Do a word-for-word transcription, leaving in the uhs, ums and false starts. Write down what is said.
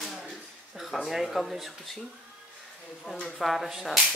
De gang, ja, je kan het niet zo goed zien. En mijn vader staat.